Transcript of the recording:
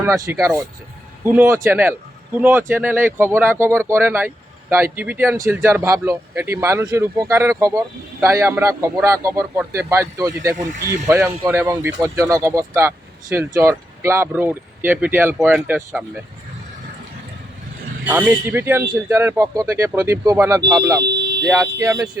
শিকার হচ্ছে। কোনো চ্যানেল এই খবরাখবর করে নাই। তাই টিভিটেন শিলচর ভাবলো এটি মানুষের উপকারের খবর, তাই আমরা খবরাখবর করতে বাধ্য হচ্ছি। দেখুন কি ভয়ঙ্কর এবং বিপজ্জনক অবস্থা শিলচর club road capital পয়েন্টের সামনে। আমি টিভিটেন শিলচরের পক্ষ থেকে প্রদীপ কুমারনাথ ভাবলাম যে আজকে আমি।